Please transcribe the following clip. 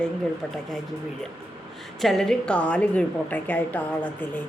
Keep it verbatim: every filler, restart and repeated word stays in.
കീഴ്പോട്ടേക്കാക്കി വീഴുക. ചിലർ കാല് കീഴ്പോട്ടേക്കായിട്ട് ആഴത്തിലേക്ക്.